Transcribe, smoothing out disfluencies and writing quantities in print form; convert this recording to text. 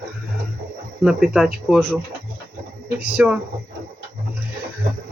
Напитати кожу. І все.